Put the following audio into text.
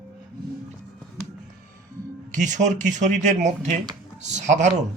কিশোর কিশোরীদের মধ্যে সাধারণ।